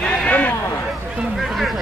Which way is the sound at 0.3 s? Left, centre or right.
Left.